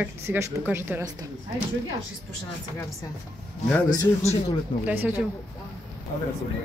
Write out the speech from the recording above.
Сега ще покажа терасата. Ай, чуй ги, аз ще изпуша една цигара сега. Не, дали ще ходиш до тоалетна? Дай сега отивам.